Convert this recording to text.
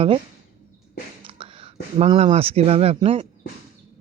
বাংলা মাছ কীভাবে আপনি।